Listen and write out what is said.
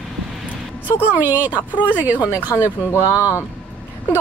소금이 다 풀어지기 전에 간을 본 거야. 근데